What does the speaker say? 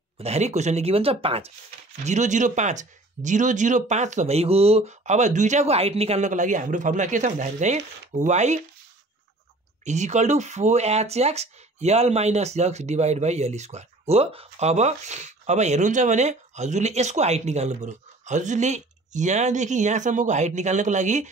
भन्दाखेरि क्वेसनले के भन्छ? 5 0 0 5 0 0 5 त भइगयो। अब दुईटाको हाइट निकाल्नको लागि हाम्रो फर्मुला के छ भन्दाखेरि चाहिँ y is equal to 4hx L minus x divide by L square हो। अब हेर्नुहुन्छ भने हजुरले यसको हाइट निकाल्नु पऱ्यो। हजुरले यहाँदेखि यहाँसम्मको हाइट निकाल्नको लागि।